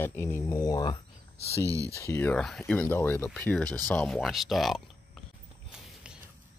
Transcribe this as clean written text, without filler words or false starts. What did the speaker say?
Any more seeds here, even though it appears that some washed out.